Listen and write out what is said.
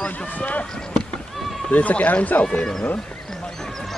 Did he take it out himself here? Uh-huh.